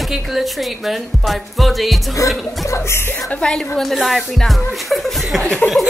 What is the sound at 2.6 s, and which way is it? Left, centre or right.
Music, left.